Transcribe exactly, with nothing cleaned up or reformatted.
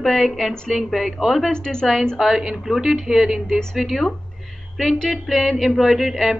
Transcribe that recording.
Bag and sling bag. All best designs are included here in this video. Printed, plain, embroidered and